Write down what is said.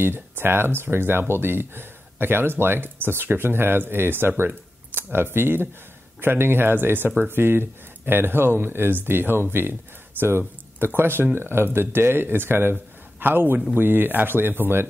Tabs. For example, the account is blank, subscription has a separate feed, trending has a separate feed, and home is the home feed. So the question of the day is kind of how would we actually implement